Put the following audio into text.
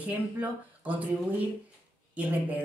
Ejemplo, contribuir y